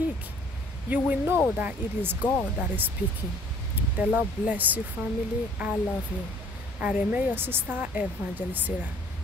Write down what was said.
You will know that it is God that is speaking. The Lord bless you, family. I love you. I remain your sister, Evangelist Sarah.